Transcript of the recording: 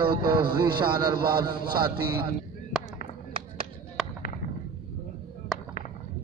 तो ज़ीशान अरबाब साथी।